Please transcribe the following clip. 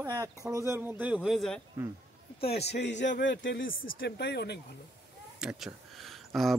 এক খরচের মধ্যেই হয়ে যায়। তো সেই হিসাবে টেলিস সিস্টেমটাই অনেক ভালো। আচ্ছা।